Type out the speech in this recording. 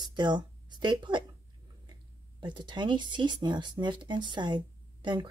Still, stay put. But the tiny sea snail sniffed and sighed, then